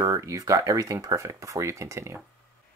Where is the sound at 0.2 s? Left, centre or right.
Right.